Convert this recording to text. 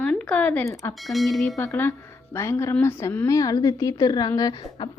காதல் upcoming review பார்க்கலாம். பயங்கரமாக செம்மையாக அழுது தீர்த்துடுறாங்க.